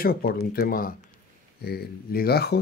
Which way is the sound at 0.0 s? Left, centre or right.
Left.